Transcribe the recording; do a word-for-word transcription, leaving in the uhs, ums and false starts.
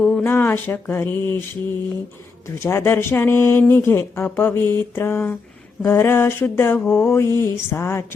नाश करीशी. तुझ्या दर्शने निघे अपवित्र, घर शुद्ध होई साचे.